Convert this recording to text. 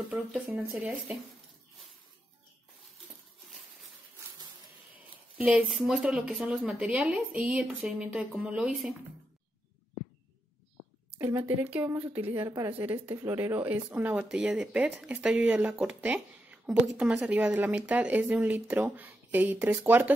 El producto final sería este. Les muestro lo que son los materiales y el procedimiento de cómo lo hice. El material que vamos a utilizar para hacer este florero es una botella de PET. Esta yo ya la corté un poquito más arriba de la mitad, es de 1 litro y 3/4.